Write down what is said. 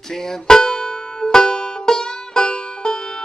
10.